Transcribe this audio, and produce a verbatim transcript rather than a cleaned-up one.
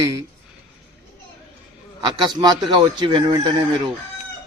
అకస్మాత్తుగా వచ్చి వెను వెంటనే మీరు.